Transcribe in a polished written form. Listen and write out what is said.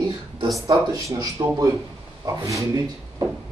Их достаточно, чтобы определить.